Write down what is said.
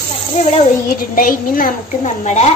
Butter ഇവിടെ ഉരുകിയിട്ടുണ്ട്. ഇനി നമുക്ക് നമ്മുടെ